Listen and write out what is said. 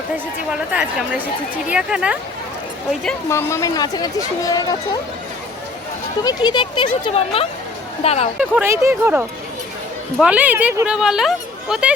কোথায় এসেছি বলো তো? আজকে আমরা এসেছি চিড়িয়াখানা। ওই যে মাম্মামের নাচানাচি শুরু হয়ে গেছে। তুমি কি দেখতে এসেছো মাম্মা? দাঁড়াও, ঘোরো, এই দিয়ে ঘোরো, বলো, এই দিয়ে ঘুরে বলো কোথায়।